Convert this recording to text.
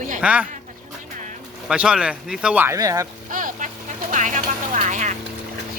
ฮะ ปลาช่อนเลย นี่สวายไหมครับ เออปลาสวายค่ะปลาสวายค่ะ